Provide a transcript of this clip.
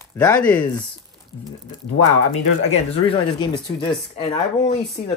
That is, wow. I mean, there's a reason why this game is 2 discs, and I've only seen a